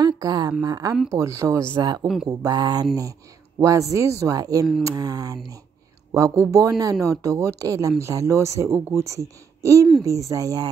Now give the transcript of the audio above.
Amagama ambhodloza uNgubane, wazizwa emncane. Wakubona noDkt Mdlalose ukuthi imbiza.